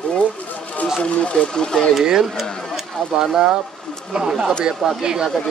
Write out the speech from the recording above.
Khu, insung mite tute hin, abana, ka bepa, kei dia ka be.